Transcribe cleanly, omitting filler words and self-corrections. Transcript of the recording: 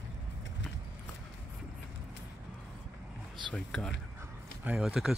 水盖，还有这棵。